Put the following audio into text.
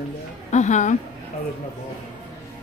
Uh-huh. Oh, there's my ball.